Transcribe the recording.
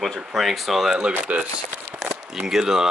Bunch of pranks and all that. Look at this. You can get it on